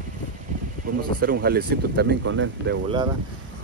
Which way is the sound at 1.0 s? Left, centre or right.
Right.